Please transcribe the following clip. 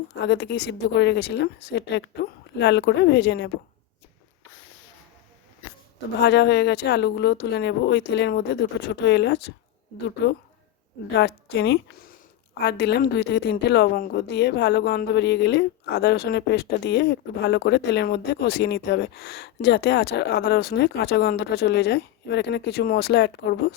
আগে থেকেই সিদ্ধ করে রেখেছিলাম, সেটা একটু লাল করে ভেজে নেব। তো ভাজা হয়ে গেছে, আলুগুলো তুলে নেব। ওই তেলের মধ্যে দুটো ছোটো এলাচ, দুটো দারচিনি আর দিলাম 2 থেকে 3টে লবঙ্গ। দিয়ে ভালো গন্ধ বেরিয়ে গেলে আদা রসুনের পেস্টটা দিয়ে একটু ভালো করে তেলের মধ্যে কষিয়ে নিতে হবে, যাতে আদা রসুনের কাঁচা গন্ধটা চলে যায়। এবার এখানে কিছু মশলা অ্যাড করব।